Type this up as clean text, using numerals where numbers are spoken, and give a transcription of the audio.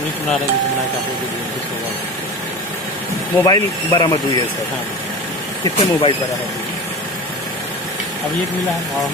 बना रहे हैं जिसे बना के आप लोगों को होगा। मोबाइल बरामद हुई है सर? हाँ। कितने मोबाइल बरामद हुई? अभी एक मिला है। और।